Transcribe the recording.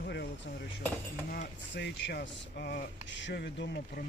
Григорію Олександровичу, на цей час, що відомо про